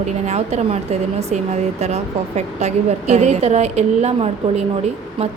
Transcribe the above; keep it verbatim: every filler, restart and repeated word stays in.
ನೋಡಿ, ನಾನು ಯಾವ ಥರ ಮಾಡ್ತಾ ಇದ್ದೀನೋ ಸೇಮ್ ಅದೇ ಥರ ಪರ್ಫೆಕ್ಟಾಗಿ ಬರ್ತಾ ಇದೇ ಥರ ಎಲ್ಲ ಮಾಡ್ಕೊಳ್ಳಿ ನೋಡಿ. ಮತ್ತು.